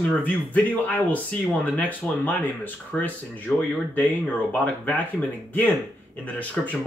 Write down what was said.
The review video. I will see you on the next one. My name is Chris. Enjoy your day in your robotic vacuum. And again, in the description